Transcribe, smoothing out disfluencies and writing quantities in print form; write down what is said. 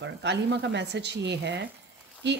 काली माँ का मैसेज ये है कि।